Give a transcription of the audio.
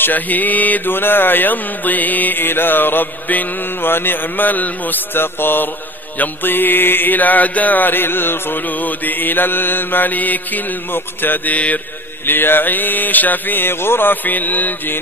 شهيدنا يمضي إلى رب ونعم المستقر، يمضي إلى دار الخلود إلى المليك المقتدر، ليعيش في غرف الجنان.